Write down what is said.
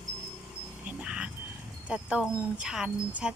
เห็นไหมคะ จะตรงชันชัด